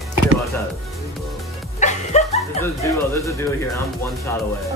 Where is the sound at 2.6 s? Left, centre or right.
Centre.